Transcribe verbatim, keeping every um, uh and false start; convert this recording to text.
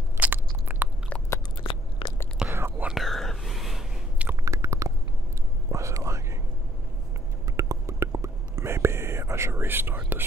I wonder, why is it lagging? Maybe I should restart the